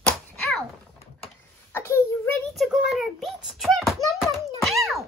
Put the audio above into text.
Ow! Okay, you ready to go on our beach trip? Nom, nom, nom. Ow!